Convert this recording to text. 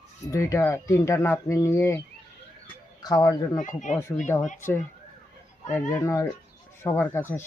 দুইটা তিনটা নাতনি নিয়ে খাওয়ার জন্য খুব অসুবিধা হচ্ছে। এর জন্য সবার কাছে।